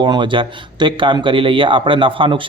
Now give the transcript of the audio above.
99,000. તો એક કામ કરી લઈએ આપણે, નફા નુકસાન.